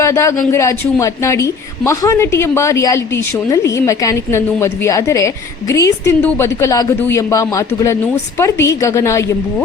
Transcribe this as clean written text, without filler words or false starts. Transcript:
ಗಂಗರಾಜು ಮಾತನಾಡಿ, ಮಹಾನಟಿ ಎಂಬ ರಿಯಾಲಿಟಿ ಶೋನಲ್ಲಿ ಮೆಕ್ಯಾನಿಕ್ನನ್ನು ಮದುವೆಯಾದರೆ ಗ್ರೀಸ್ ತಿಂದು ಬದುಕಲಾಗದು ಎಂಬ ಮಾತುಗಳನ್ನು ಸ್ಪರ್ಧಿ ಗಗನ ಎಂಬುವ.